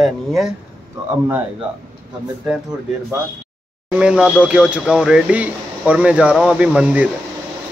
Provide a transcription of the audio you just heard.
नहीं है तो अब नहाएगा। तो मिलते हैं थोड़ी देर बाद। मैं नहा धो के हो चुका हूँ रेडी और मैं जा रहा हूँ अभी मंदिर।